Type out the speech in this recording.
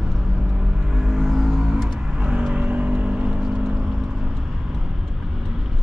(no speech)